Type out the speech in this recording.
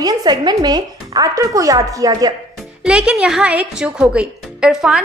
Segment में actor को याद किया गया, लेकिन यहाँ एक चूक हो गई। इरफान।